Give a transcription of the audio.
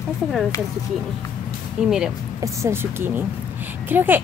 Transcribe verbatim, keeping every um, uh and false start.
Este creo que es el zucchini. Y miren, este es el zucchini. Creo que